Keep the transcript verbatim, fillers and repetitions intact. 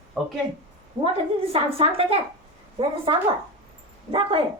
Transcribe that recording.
Okay. मोठं तिथे सांग सांगते त्या त्याचं सांग दाखव.